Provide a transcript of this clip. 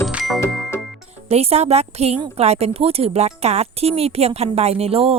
ลิซ่าแบล็คพิงค์กลายเป็นผู้ถือ Black Card ที่มีเพียง1,000ใบในโลก